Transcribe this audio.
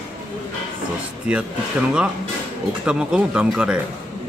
そしてやってきたのが奥多摩湖のダムカレー。